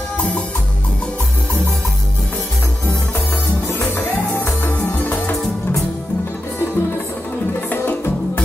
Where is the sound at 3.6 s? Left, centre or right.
Left.